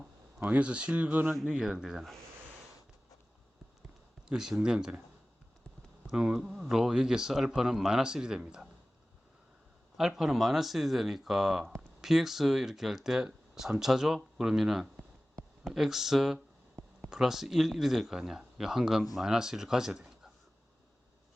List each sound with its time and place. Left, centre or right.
0.3 s speech: right
1.5 s speech: centre
4.3 s speech: centre
6.1 s speech: centre
10.0 s speech: centre